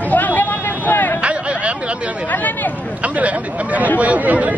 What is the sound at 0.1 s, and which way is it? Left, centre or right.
Vehicle, left.